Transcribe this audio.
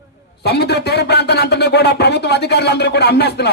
సముద్ర తీర ప్రాంతాన్ని అంతటినీ కూడా ప్రభుత్వ అధికారులందరూ కూడా అమ్మేస్తున్నారు.